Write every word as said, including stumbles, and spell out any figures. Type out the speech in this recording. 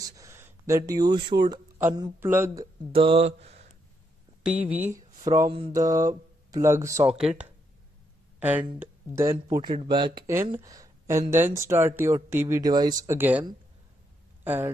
That you should unplug the T V from the plug socket and then put it back in, and then start your T V device again. And